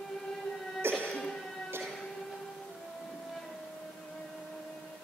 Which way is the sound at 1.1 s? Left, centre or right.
Centre.